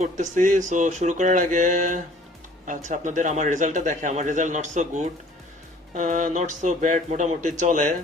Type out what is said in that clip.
করতেছি। সো শুরু করার আগে আচ্ছা আপনাদের আমার রেজাল্টটা দেখে। আমার result not so good, not so bad, মোটামুটি চলে।